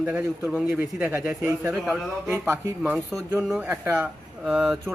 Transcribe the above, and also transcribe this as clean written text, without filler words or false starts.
দেখা যায়, উত্তরবঙ্গে বেশি দেখা যায় সেই হিসাবে, কারণ এই পাখির মাংসর জন্য একটা।